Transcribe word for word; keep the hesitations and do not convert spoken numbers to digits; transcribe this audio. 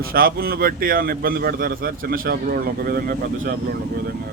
షాపులను బట్టి ఏమైనా ఇబ్బంది పెడతారా సార్? చిన్న షాపుల వాళ్ళు ఒక విధంగా, పెద్ద షాపుల వాళ్ళు ఒక విధంగా.